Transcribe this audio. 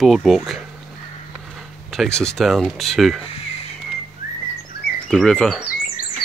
Boardwalk takes us down to the river.